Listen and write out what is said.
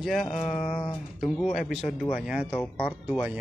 Aja, tunggu episode 2-nya atau part 2-nya.